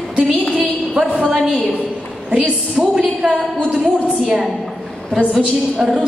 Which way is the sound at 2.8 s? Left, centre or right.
Centre.